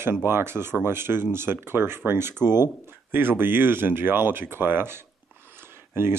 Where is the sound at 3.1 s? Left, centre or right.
Right.